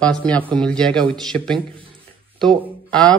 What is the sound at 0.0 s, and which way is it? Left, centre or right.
A man's voice, centre.